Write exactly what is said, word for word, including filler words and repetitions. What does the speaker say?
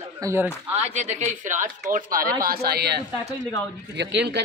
यार। आज ये देखिए, सिराज स्पोर्ट्स हमारे पास आई है। पैकेज लगाओ जी। यकीन।